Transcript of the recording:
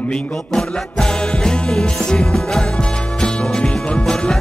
Domingo por la tarde en mi ciudad, domingo por la